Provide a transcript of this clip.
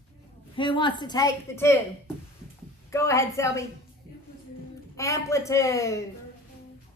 Who wants to take the two? Go ahead, Selby. Amplitude. Amplitude.